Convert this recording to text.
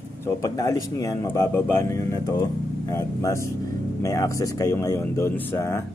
So pag naalis nyo yan, mabababa nyo na to at mas may access kayo ngayon doon sa